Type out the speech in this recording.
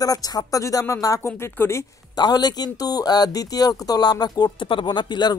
তলার ছাদটা যদি আমরা না কমপ্লিট করি তাহলে কিন্তু দ্বিতীয় তলা আমরা করতে পারবো না, পিলার।